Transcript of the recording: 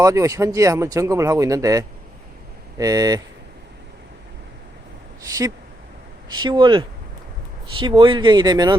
가지고 현지에 한번 점검을 하고 있는데, 10월 15일경이 되면은.